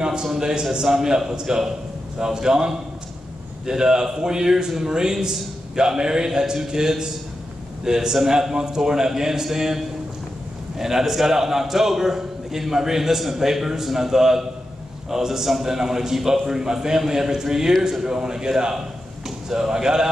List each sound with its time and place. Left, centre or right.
0.0 s a man's voice: centre